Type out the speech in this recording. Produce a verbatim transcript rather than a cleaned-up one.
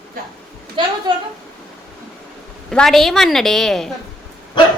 వాడేమన్నాడే?